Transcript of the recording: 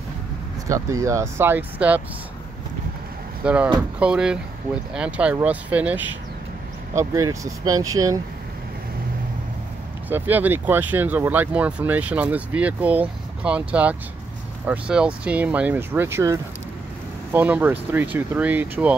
It's got the side steps that are coated with anti-rust finish, upgraded suspension. So if you have any questions or would like more information on this vehicle, contact our sales team. My name is Richard. Phone number is 323-209.